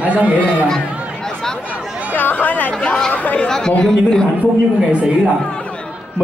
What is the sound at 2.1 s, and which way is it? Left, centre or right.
Chatter, left.